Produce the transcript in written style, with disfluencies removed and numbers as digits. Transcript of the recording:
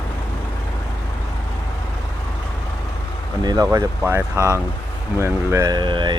วันนี้เราก็จะไปทางเมืองเลย